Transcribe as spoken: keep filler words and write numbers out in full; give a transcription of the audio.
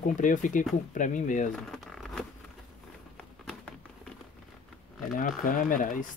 Comprei, eu fiquei com, pra mim mesmo. Ela é uma câmera.